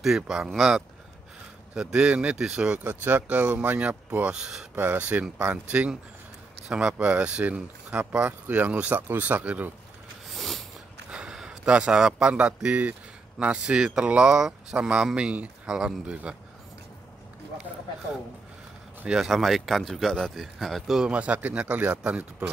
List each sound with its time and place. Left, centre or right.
0.0 s speech: centre
2.8 s speech: right
4.4 s speech: centre
4.7 s speech: right
10.3 s a sound: centre
11.1 s a man's voice: centre
15.6 s speech: centre
16.1 s speech: centre
19.0 s speech: centre
21.1 s speech: right